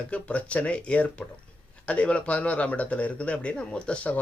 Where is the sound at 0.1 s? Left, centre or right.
Left.